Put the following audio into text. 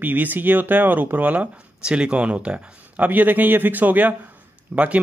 PVC ये होता है और ऊपर वाला सिलिकॉन होता है। अब ये देखें ये फिक्स हो गया। बाकी।